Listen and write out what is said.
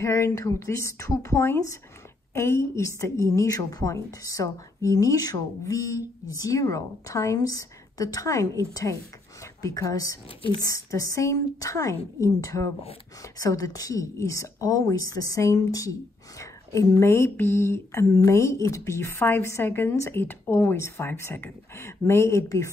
Comparing to these 2 points, A is the initial point. So initial V0 times the time it takes, because it's the same time interval. So the t is always the same t. It may be, may it be 5 seconds, it always 5 seconds. May it be